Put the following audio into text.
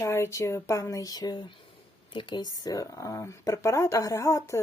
Певний якийсь препарат, агрегат.